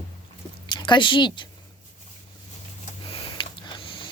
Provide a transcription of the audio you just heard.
Кажіть.